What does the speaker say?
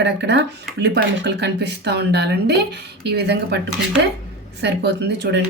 అక్కడక్కడ ఉల్లిపాయ ముక్కలు కనిపిస్తూ ఉండాలండి. ఈ విధంగా పట్టుకుంటే సరిపోతుంది. చూడండి.